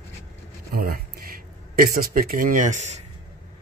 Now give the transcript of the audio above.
Ahora, estas pequeñas.